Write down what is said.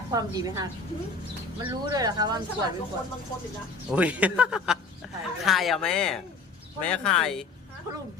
ความดีไหมคะ มันรู้ด้วยเหรอคะว่ามันปวดไม่ปวด คนบางคนอีกนะ อุ้ย ใครอะแม่ แม่ใคร พ่อลุง